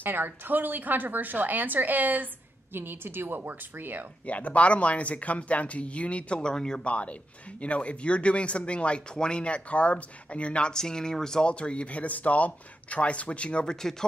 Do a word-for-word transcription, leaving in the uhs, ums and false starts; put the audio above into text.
And our totally controversial answer is you need to do what works for you. Yeah, the bottom line is it comes down to you need to learn your body. You know, if you're doing something like twenty net carbs and you're not seeing any results or you've hit a stall, try switching over to total.